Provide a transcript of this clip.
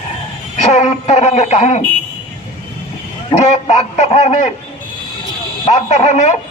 সেই উত্তরবঙ্গের কাহিনী যে বাগদা ফার্মে।